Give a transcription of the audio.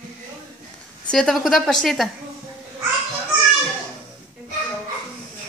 Света, вы куда пошли-то?